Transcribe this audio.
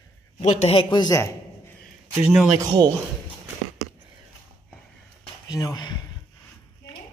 What the heck was that? There's no, like, hole. There's no...